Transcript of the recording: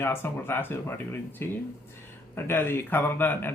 వ్యాసం కూడా రాశారు వాటి గురించి. అంటే అది కదలడానికి.